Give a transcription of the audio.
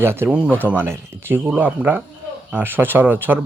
জাতের উন্নত মানের, যেগুলো আমরা সচরাচর।